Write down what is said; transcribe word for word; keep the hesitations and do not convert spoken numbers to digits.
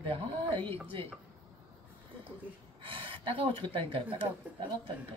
아, 여기 이제 아, 따가워 죽겠다니까요. 따가워, 따갑다니까요.